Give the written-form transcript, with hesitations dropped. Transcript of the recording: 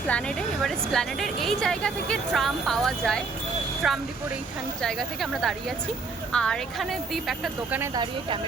এসপ্ল্যানেডে। এবার এসপ্ল্যানেডের এই জায়গা থেকে ট্রাম পাওয়া যায়। ট্রাম ডিপোর এইখান জায়গা থেকে আমরা দাঁড়িয়ে আছি। আর এখানে দীপ একটা দোকানে দাঁড়িয়ে ক্যামেরা।